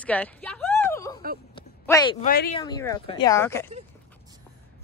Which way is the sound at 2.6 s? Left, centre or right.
Centre.